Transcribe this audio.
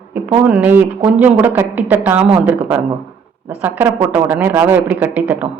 இப்போது நெய் கொஞ்சம் கூட கட்டி தட்டாமல் வந்திருக்கு பாருங்க. இந்த சர்க்கரை போட்ட உடனே ரவை எப்படி கட்டி தட்டும்.